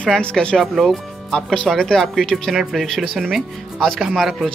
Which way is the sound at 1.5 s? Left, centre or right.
Centre.